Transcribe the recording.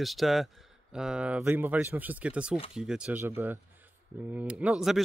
Jeszcze wyjmowaliśmy wszystkie te słupki, wiecie, żeby no,